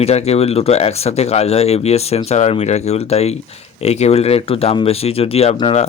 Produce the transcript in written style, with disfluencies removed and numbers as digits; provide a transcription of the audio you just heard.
Metre cable দুটো একসাথে কাজ হয়, এবিএস সেন্সার আর মিটার কেবিল, তাই এই কেবিলটার একটু দাম বেশি। যদি আপনারা